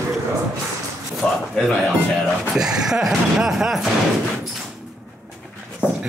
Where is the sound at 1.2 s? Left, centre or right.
Centre.